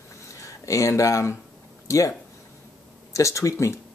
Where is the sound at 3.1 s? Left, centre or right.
Left.